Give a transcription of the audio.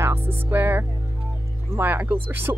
House is square. My ankles are sore.